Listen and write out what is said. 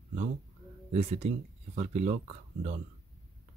Now resetting FRP lock done.